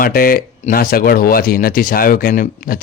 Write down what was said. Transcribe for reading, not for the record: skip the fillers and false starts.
માટે ના સગવડ હોવાથી નથી છાંયો કે નથી.